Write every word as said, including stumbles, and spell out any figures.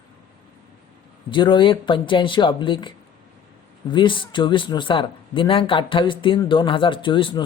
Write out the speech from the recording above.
Zero एक पंच्याऐंशी oblique वीस चोवीसनुसार दिनांक अठ्ठावीस तीन दोन हजार चोवीस.